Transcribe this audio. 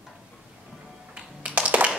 (no speech)